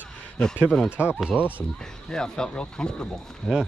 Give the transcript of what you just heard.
That pivot on top was awesome. Yeah, it felt real comfortable. Yeah.